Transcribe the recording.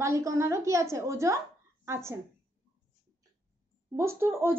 বালিকণারও কি আছে? ওজন আছে। বস্তুর ওজন।